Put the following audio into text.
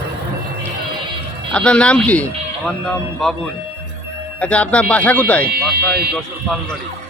আপনার নাম কি? আমার নাম বাবুল। আচ্ছা, আপনার বাসা কোথায়? বাসায় যশোর পালবাড়ি।